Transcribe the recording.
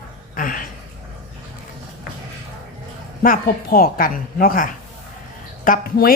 มาพบพ้อกันเนาะค่ะ กับหวย